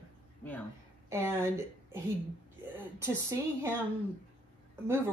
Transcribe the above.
Yeah. And to see him move